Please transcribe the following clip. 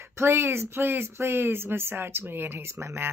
Please, please, please massage me. And he's my man.